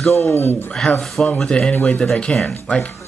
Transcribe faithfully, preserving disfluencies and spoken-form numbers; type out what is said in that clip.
Go have fun with it any way that I can. Like,